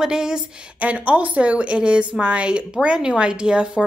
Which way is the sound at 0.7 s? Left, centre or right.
Right.